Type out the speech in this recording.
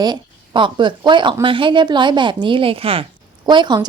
ปอกเปลือกกล้วยออกมาให้เรียบร้อยแบบนี้เลยค่ะ กล้วยของ